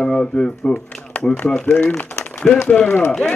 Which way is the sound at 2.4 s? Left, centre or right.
Left.